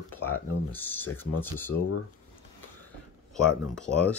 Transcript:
Platinum is 6 months of silver. Platinum Plus.